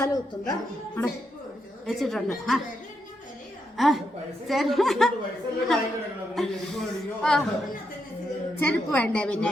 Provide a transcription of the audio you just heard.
അവിടെ വെച്ചിട്ടുണ്ട്. ആ ആ ചെരുപ്പ് വേണ്ടേ പിന്നെ?